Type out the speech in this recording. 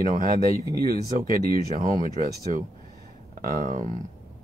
You don't have that, you can use, it's okay to use your home address too.